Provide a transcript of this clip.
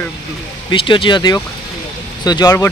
বৃষ্টি হচ্ছে যতই হোক। সো জল।